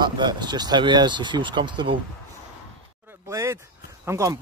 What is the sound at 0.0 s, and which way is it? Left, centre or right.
Speech, centre.